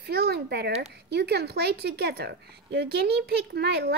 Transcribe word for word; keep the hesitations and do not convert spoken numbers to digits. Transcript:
Feeling better, you can play together. Your guinea pig might like.